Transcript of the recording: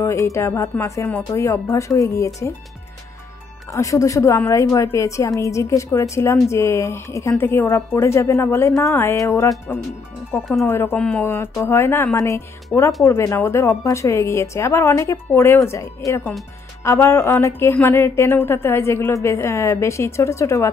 এইটা ভাত মাছের মতোই অভ্যাস হয়ে গিয়েছে। শুধু শুধু আমরাই ভয় পেয়েছি। আমি জিজ্ঞেস করেছিলাম যে এখান থেকে ওরা পড়ে যাবে না, বলে না, ওরা কখনো এরকম তো হয় না, মানে ওরা পড়বে না, ওদের অভ্যাস হয়ে গিয়েছে। আবার অনেকে পড়েও যায় এরকম, আবার অনেককে মানে টেনে উঠাতে হয় যেগুলো বেশি ছোট ছোট।